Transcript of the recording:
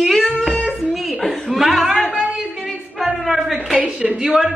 Excuse me. Our money is getting spent on our vacation. Do you want to